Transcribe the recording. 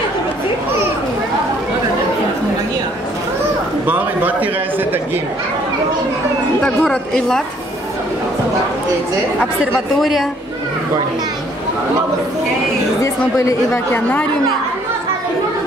בוא תראה איזה דגים. Это город Эйлат. Обсерватория. Здесь мы были и в океанариуме.